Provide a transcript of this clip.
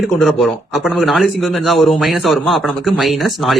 கொண்டு வர போறோம். அப்ப நமக்கு 4x இங்க வந்து என்ன வரும்? மைனஸ் வருமா? அப்ப நமக்கு மைனஸ் 4.